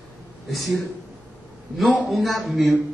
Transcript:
Es decir, no una